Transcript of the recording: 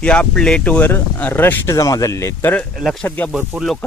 या प्लेटवर रस्ट जमा झालेले आहे. तर लक्षात घ्या, भरपूर लोक.